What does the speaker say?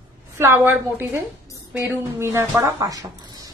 Flower মোটিভে maroon Mina করা পাশা।